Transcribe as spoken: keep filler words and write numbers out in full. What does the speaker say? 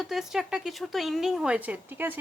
তো এসছে, একটা কিছু তো এন্ডিং হয়েছে, ঠিক আছে?